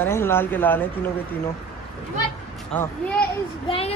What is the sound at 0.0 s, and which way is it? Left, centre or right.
Speech, centre.